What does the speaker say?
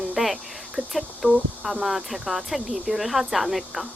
그 책도 아마 제가 책 리뷰를 하지 않을까.